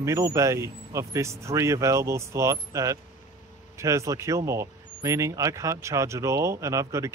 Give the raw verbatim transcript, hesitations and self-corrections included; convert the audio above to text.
Middle bay of this three available slot at Tesla Kilmore, meaning I can't charge at all and I've got to